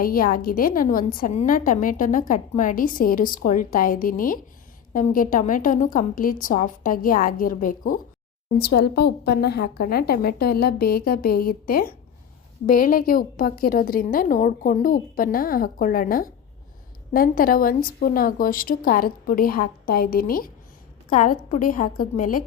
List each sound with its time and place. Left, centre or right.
0.0 s a woman's voice: left